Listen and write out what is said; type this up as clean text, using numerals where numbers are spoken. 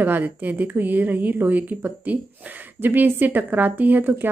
लगा देते हैं। देखो ये रही लोहे की पत्ती, जब ये इससे टकराती है तो क्या